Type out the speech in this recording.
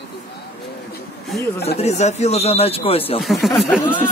Смотри, Зафил уже на очко сел.